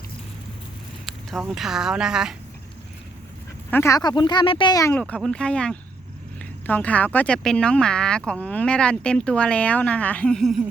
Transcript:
ทองขาวนะคะ ทองขาวขอบคุณค่าแม่เป้ยังลูกขอบคุณค่ายัง ทองขาวก็จะเป็นน้องหมาของแม่รันเต็มตัวแล้วนะคะ